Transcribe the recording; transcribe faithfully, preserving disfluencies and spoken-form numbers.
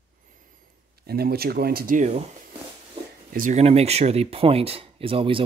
And then what you're going to do is you're gonna make sure the point is always